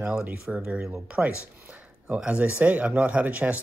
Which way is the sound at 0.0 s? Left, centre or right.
Centre.